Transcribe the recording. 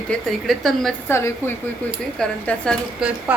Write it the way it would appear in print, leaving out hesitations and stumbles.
तर इकडे तन्मयचं चालू आहे कुई कुई कुई कुई, कारण त्याचा दुखतोय.